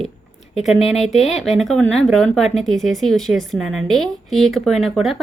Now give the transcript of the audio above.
ఇక్కడ నేనైతే వెనక ఉన్న బ్రౌన్ పార్ట్ని తీసేసి యూజ్ చేస్తున్నానండి. తీయకపోయినా కూడా.